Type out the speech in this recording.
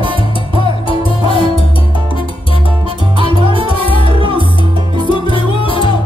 Alberto Barros y su tributo.